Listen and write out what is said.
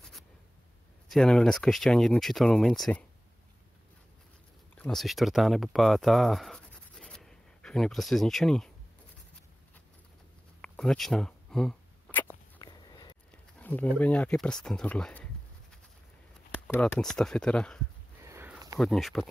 Já neměl dneska ještě ani jednu čitelnou minci. To asi čtvrtá nebo pátá. Všechny prostě zničený. Konečná. To by nějaký prsten tohle. Akorát ten stav je teda hodně špatný.